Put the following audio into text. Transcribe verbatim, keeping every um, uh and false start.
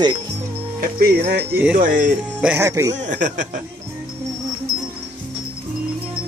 Happy นะ eat ด้วย They're happy.